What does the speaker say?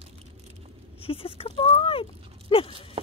She says, come on.